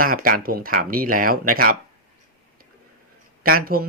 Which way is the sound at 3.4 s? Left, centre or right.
Right.